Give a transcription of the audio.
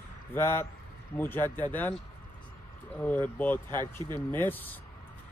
و مجددا با ترکیب مس.